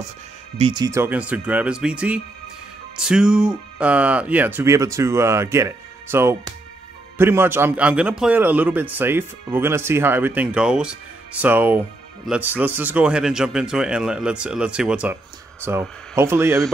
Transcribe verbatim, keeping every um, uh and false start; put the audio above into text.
B T tokens to grab his B T to, uh, yeah, to be able to, uh, get it. So pretty much I'm, I'm gonna play it a little bit safe. We're gonna see how everything goes. So let's, let's just go ahead and jump into it and let, let's, let's see what's up. So hopefully everybody.